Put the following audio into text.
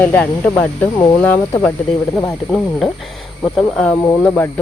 രണ്ട് ബഡ്, മൂന്നാമത്തെ ബഡ് ഇത് ഇവിടുന്ന് വരുന്നുമുണ്ട്. മൊത്തം 3 ബഡ്.